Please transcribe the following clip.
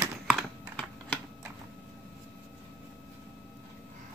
(no speech)